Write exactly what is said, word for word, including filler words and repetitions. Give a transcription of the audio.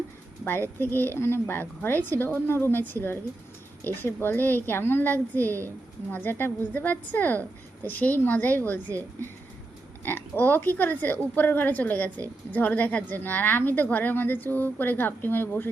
বাইরের থেকে, মানে ঘরে ছিল, অন্য রুমে ছিল আর কি, এসে বলে কেমন লাগছে, মজাটা বুঝতে পারছো? তো সেই মজাই বলছে। ও কী করেছে, উপরের ঘরে চলে গেছে ঝড় দেখার জন্য, আর আমি তো ঘরের মধ্যে চুপ করে ঘাপটি মেরে বসে।